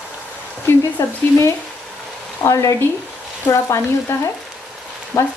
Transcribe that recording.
क्योंकि सब्ज़ी में ऑलरेडी थोड़ा पानी होता है। बस।